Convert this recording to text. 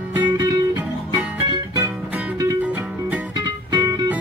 (no speech)